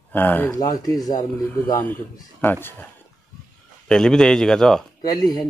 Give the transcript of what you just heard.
हाँ। 1,30,000 में लीधो गांव के पास। अच्छा। पहली भी तो ये जगह तो? पहली है।